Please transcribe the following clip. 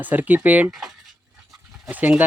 सरकी पेंट, शेंगदाणे.